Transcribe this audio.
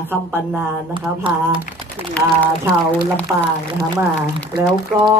คำปันนานะคะพา ชาวลำปางนะคะมาแล้วก็